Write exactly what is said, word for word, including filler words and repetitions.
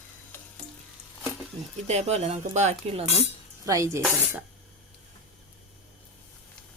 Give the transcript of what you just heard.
ഇതേപോലെ നമുക്ക് ബാക്കിയുള്ളതും ഫ്രൈ ചെയ്തെടുക്കാം.